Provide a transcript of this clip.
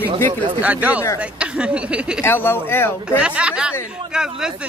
Ridiculous. Adults. Like, LOL. Bitch, listen. Because listen,